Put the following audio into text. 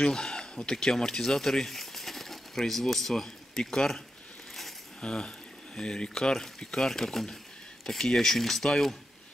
Вот такие амортизаторы производства Пикар, Рикар, Пикар, как он, такие я еще не ставил.